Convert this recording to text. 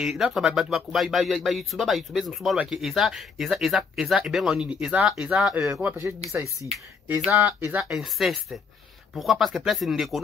D'autres bato, bayoutubeur, bayoutubeuses mosusu balobaki eza ebenga nini, eza comment je dis ça ici, eza inceste. Pourquoi? Parce que place ndeko.